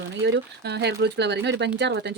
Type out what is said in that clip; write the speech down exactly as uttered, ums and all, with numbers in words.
ഈ ഒരു hair brooch ഫ്ലവറിന് ഒരു ബഞ്ച് അറുപത്തഞ്ച്.